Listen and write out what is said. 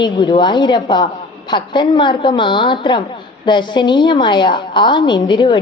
ഗുരുവായൂരപ്പ, ഭക്തന്മാർക്ക് മാത്രം ദർശനീയമായ ആ നിന്തിരുവടി.